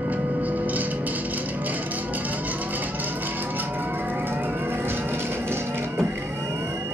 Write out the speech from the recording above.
(no speech)